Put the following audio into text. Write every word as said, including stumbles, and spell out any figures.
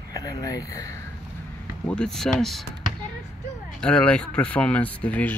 Raleigh, what it says? Raleigh Performance Division.